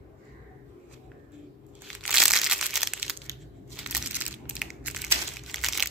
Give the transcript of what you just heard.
(no speech)